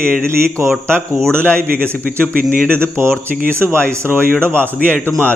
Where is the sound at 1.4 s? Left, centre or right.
Centre.